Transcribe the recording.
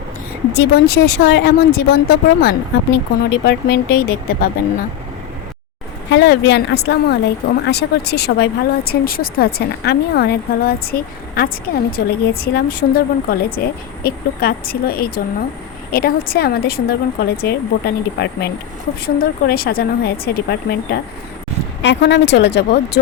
জীবন শেষ হওয়ার এমন জীবন্ত প্রমাণ আপনি কোনো ডিপার্টমেন্টেই দেখতে পাবেন না। হ্যালো এভরিওয়ান, আসসালামু আলাইকুম। আশা করছি সবাই ভালো আছেন, সুস্থ আছেন। আমিও অনেক ভালো আছি। আজকে আমি চলে গিয়েছিলাম সুন্দরবন কলেজে, একটু কাজ ছিল এই জন্য। এটা হচ্ছে আমাদের সুন্দরবন কলেজের বোটানি ডিপার্টমেন্ট। খুব সুন্দর করে সাজানো হয়েছে ডিপার্টমেন্টটা। এখন আমি চলে যাব।